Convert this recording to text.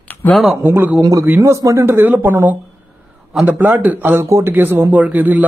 வேணாம். உங்களுக்கு இன்வெஸ்ட்மெண்ட்ன்றது எதுல பண்ணணும்? அந்த பிளாட், அதாவது கோர்ட்டு கேஸ் வம்பு வழக்கு எதுவும்.